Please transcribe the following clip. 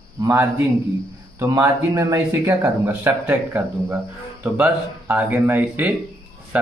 Margin की। तो margin में मैं इसे क्या करूंगा, सब्ट्रैक्ट कर दूंगा। तो बस आगे मैं इसे।